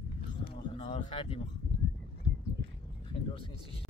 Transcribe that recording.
نهار خردیم. خیلی درست نیستش.